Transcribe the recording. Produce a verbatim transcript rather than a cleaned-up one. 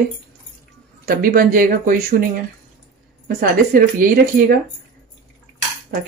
तब भी बन जाएगा, कोई इशू नहीं है। मसाले सिर्फ यही रखिएगा। ताकि।